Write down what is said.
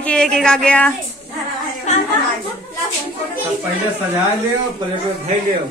एक एक आ गया। तो पहले सजा ले और प्लेट में धर ले।